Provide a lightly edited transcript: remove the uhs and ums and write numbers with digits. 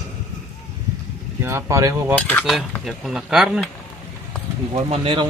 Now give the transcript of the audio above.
Ya parejo va a cocer ya con la carne. De igual manera.